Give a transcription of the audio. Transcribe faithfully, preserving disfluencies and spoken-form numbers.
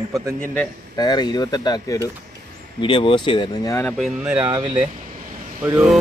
മുപ്പത്തഞ്ചിന്റെ tyre ഇരുപത്തെട്ടാക്കിയ ഒരു video post ചെയ്തായിരുന്നു ഞാനപ്പോൾ. ഇന്ന് രാവിലെ ഒരു